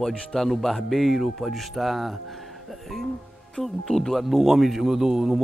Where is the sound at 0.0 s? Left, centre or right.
Centre.